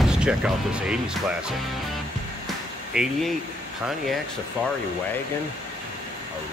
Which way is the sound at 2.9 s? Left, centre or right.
Centre.